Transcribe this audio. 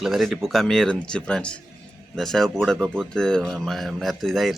சில வெரைட்டி பூக்காமையே இருந்துச்சு ஃப்ரெண்ட்ஸ். இந்த சிவப்பு கூட இப்போ பூத்து நேற்று இதாயிருச்சு.